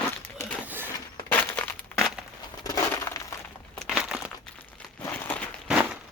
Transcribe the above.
Evet.